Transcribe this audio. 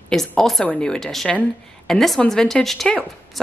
Is also a new addition, and this one's vintage too. So